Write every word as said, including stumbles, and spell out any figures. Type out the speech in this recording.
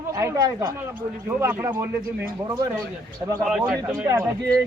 ऐका ऐका, खूप आकडा बोलले तुम्ही, बरोबर आहे. हे बघा, बोली तुमच्या हाताची.